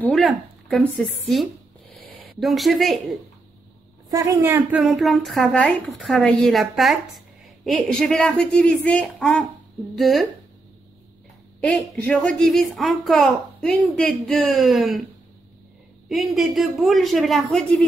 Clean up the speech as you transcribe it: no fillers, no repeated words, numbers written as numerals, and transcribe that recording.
Boule, comme ceci. Donc je vais fariner un peu mon plan de travail pour travailler la pâte et je vais la rediviser en deux. Et je redivise encore une des deux boules, je vais la rediviser.